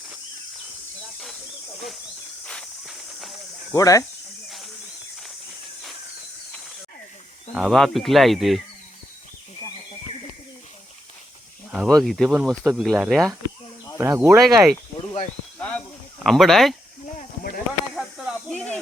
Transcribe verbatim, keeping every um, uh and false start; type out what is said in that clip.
गोड आहे. हा बा, पिकला आहे इथे. हा बघ, इथे पण मस्त पिकला. अरे हा. पण हा गोड आहे काय? आंबट आहे.